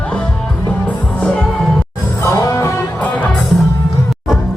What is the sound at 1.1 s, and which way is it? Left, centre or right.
Music, centre.